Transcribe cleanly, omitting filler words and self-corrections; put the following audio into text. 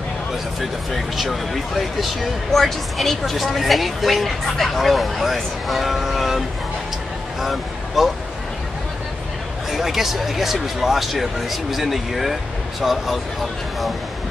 Was the favorite show that we played this year? Or just any performance that you've witnessed that you really Oh, right. Well, I guess it was last year, but it was in the year. So I'll.